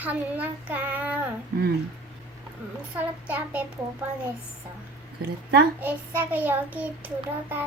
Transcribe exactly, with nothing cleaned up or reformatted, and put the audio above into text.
장난감 응. 음, 서랍장에 보관했어. 그랬어? 엘사가 여기 들어가.